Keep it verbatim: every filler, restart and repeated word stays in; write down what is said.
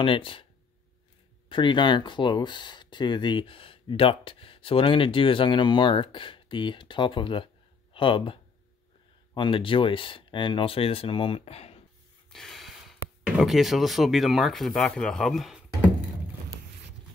It pretty darn close to the duct. So what I'm gonna do is I'm gonna mark the top of the hub on the joist, and I'll show you this in a moment. Okay, so this will be the mark for the back of the hub.